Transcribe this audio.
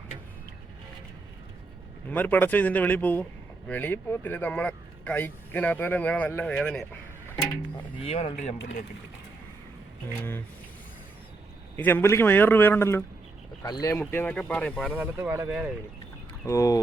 ഇമ്മാര് പടച്ച ഇതിന്റെ വെളിയിൽ പോവോ? വെളിയിൽ പോകത്തില്ല, നമ്മളെ കൈക്കിനകത്ത് പോലെ വീണ നല്ല വേദനയാണ്. ജീവനുണ്ട് ചെമ്പല്ലിയൊക്കെ ഇട്ട്. ഈ ചെമ്പല്ലിക്ക് വേറൊരു പേരുണ്ടല്ലോ. കല്ലേ മുട്ടിയെന്നൊക്കെ പറയും, പല സ്ഥലത്ത് പല പേരാ ഇതിന്. ഓ.